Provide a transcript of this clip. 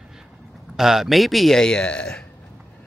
Maybe a